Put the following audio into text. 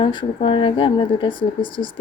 শুরু করার আগে আমরা দুটা স্লিপ স্টিচ।